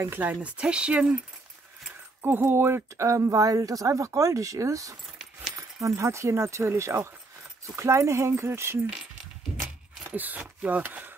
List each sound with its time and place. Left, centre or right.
0.2 s speech: right
2.2 s a woman's voice: right
10.1 s speech: right